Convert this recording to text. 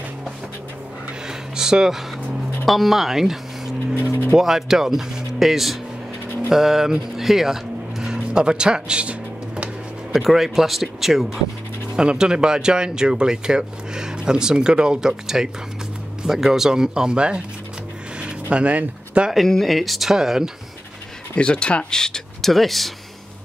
So on mine, what I've done is here I've attached a grey plastic tube, and I've done it by a giant Jubilee clip and some good old duct tape that goes on there, and then that in its turn is attached to this.